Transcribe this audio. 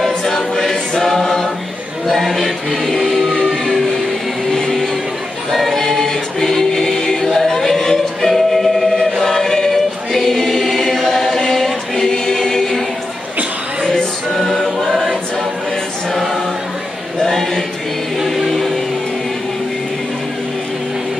Of wisdom, let it be. Let it be, let it be, let it be, let it be. Whisper words of wisdom, let it be.